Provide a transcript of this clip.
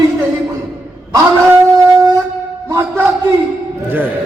त्यांनी पण भारत माता की जय.